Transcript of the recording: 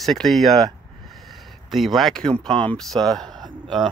Basically, the vacuum pumps.